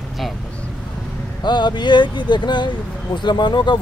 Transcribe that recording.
हाँ, अब ये है कि देखना है मुसलमानों का।